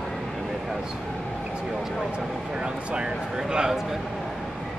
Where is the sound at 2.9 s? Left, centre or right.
Centre.